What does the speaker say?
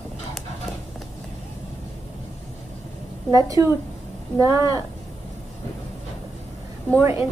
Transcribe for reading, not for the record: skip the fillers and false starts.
More.